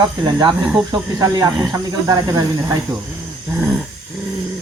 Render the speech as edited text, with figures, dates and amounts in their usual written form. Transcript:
ভাবছিলেন যে আপনি খুব শক্তিশালী, আপনার সামনে কেউ দাঁড়াতে পারবেন না, তাই তো?